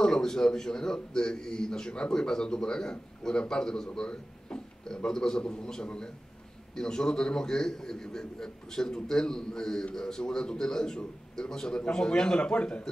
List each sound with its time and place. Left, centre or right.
0.0 s a man's voice: centre